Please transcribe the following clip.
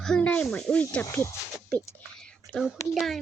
พิ่งได้ใหม่อุ้ยจับผิดจับปิด เราเพิ่งได้